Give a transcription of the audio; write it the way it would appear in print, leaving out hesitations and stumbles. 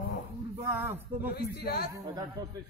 Kurva, vzpamatuj se. A tak to teď.